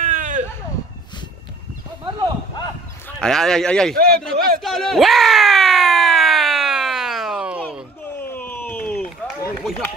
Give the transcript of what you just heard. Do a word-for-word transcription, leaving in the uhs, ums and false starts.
Ay, ay, ay, ay, ay. Wow!